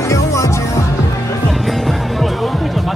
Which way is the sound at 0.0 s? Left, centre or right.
Left.